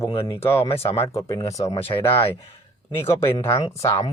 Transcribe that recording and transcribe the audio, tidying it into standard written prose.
วงเงินนี้ก็ไม่สามารถกดเป็นเงินสดมาใช้ได้ นี่ก็เป็นทั้ง 3